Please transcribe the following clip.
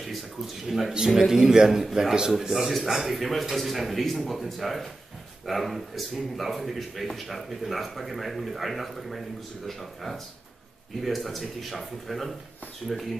Akustisch nicht. Synergien werden gesucht. Das ist, danke vielmals, das ist ein Riesenpotenzial. Es finden laufende Gespräche statt mit den Nachbargemeinden, mit allen Nachbargemeinden inklusive der Stadt Graz, wie wir es tatsächlich schaffen können, Synergien.